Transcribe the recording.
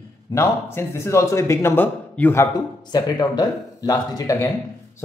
Now, since this is also a big number, you have to separate out the last digit again.